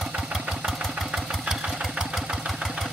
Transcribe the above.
(no speech)